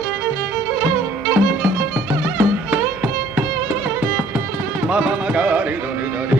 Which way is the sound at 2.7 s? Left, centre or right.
Right.